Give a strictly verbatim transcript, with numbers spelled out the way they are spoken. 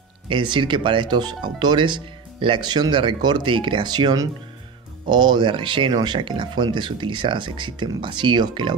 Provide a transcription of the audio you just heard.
Es decir, que para estos autores, la acción de recorte y creación o de relleno, ya que en las fuentes utilizadas existen vacíos que el